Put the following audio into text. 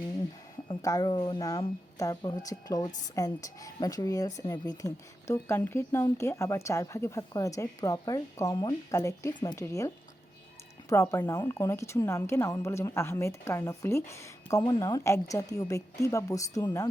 কারো নাম, তারপর হচ্ছে clothes and materials and everything. তো কনক্রিট নাউনকে আবার চার ভাগে ভাগ করা যায়: proper, common, collective, material. Proper noun, কোনো কিছুর নামকে নাউন বলে, যেমন আহমেদ, কর্ণফুলী। কমন নাউন, এক জাতীয় ব্যক্তি বা বস্তুর নাম।